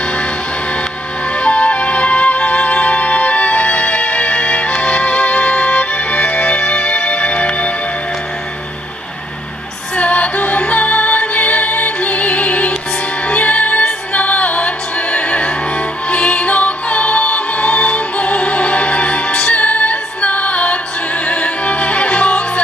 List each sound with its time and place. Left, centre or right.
1.4 s music: left
9.9 s music: left